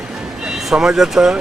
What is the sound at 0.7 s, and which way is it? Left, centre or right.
Speech, centre.